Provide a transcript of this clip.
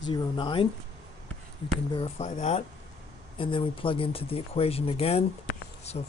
You can verify that. And then we plug into the equation again. So